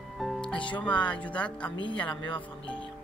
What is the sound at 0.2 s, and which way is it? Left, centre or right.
Music, centre.